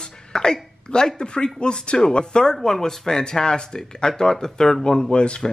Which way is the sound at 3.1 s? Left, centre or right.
Left.